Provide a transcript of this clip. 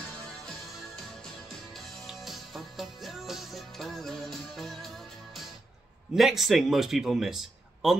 Next thing most people miss. On